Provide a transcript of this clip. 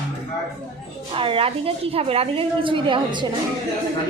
আর রাধিকা কি খাবে? রাধিকাকে কিছুই দেওয়া হচ্ছে না।